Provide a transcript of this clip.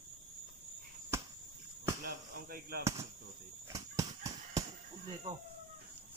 Ang glove, ang kay glove, Tote. Kompleto.